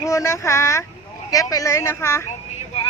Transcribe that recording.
นะคะ เก็บไปเลยนะคะ